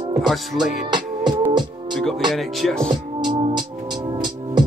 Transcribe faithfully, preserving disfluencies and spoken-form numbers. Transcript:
Isolated. Big up the N H S.